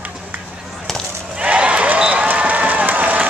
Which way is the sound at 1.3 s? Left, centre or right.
Right.